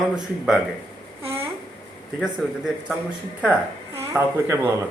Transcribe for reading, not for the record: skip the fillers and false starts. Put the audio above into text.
চালানো শিখবা আগে। হ্যাঁ। ঠিক আছে, ওইটা দিয়ে চালানো শিক্ষা, হ্যাঁ। তারপরে ক্যামেরা।